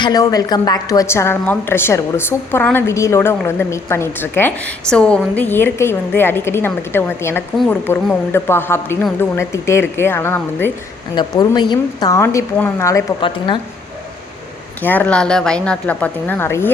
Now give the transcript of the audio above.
Hello, welcome back to our channel Mom Treasure. ஒரு சூப்பரான வீடியோட உங்களை வந்து மீட் பண்ணிகிட்ருக்கேன். ஸோ வந்து இயற்கை வந்து அடிக்கடி நம்மக்கிட்ட உணர்த்தி எனக்கும் ஒரு பொறுமை உண்டுப்பா அப்படின்னு வந்து உணர்த்திக்கிட்டே இருக்குது. ஆனால் நம்ம வந்து அந்த பொறுமையும் தாண்டி போனதுனால இப்போ பார்த்திங்கன்னா கேரளாவில் வயநாட்டில் பார்த்திங்கன்னா நிறைய.